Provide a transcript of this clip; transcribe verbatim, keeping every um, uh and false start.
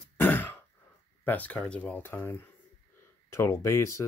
Best cards of all time. Total bases.